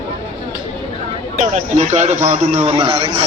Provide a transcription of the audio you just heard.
ഞെക്കാട് ഭാഗത്തു നിന്ന് വന്ന.